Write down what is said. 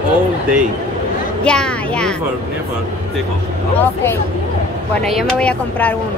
All day. Ya. Never, never take off. Ok. Bueno, yo me voy a comprar uno.